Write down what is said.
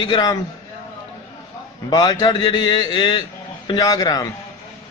گرام، بالچھڑ جیہڑی ہے ایہہ 50 گرام۔